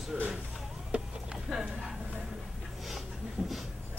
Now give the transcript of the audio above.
Serve.